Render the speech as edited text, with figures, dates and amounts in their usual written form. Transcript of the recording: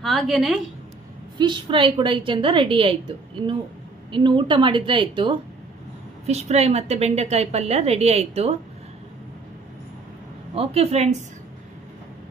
ಹಾಗೆಯೇ fish fry ಕೂಡ ಈ ಚಂದ ರೆಡಿ ಆಯಿತು. ಇನ್ನು ಊಟ ಮಾಡಿದರೆ ಆಯಿತು. ಫಿಶ್ ಫ್ರೈ ಮತ್ತು ಬೆಂಡೆಕಾಯಿ ಪಲ್ಯ ರೆಡಿ ಆಯಿತು. Okay friends.